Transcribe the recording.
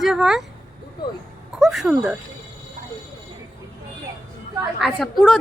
হয় খুব সুন্দর। আচ্ছা, পুরো।